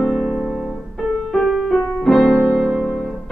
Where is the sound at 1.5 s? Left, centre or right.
Centre.